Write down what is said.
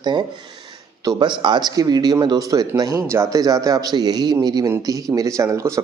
हैं। तो बस आज के वीडियो में दोस्तों इतना ही। जाते जाते आपसे यही मेरी विनती है कि मेरे चैनल को।